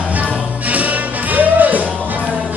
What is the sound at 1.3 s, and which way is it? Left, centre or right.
Music, right.